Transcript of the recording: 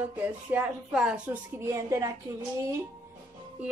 Que se fa suscribiendo aquí.